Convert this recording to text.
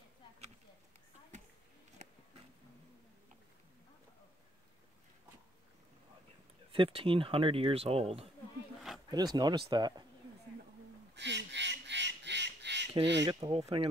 1,500 years old. I just noticed that. Can't even get the whole thing in.